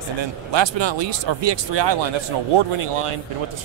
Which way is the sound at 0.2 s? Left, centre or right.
Right.